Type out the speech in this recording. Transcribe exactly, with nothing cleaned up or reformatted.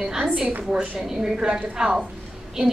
And unsafe abortion in reproductive health.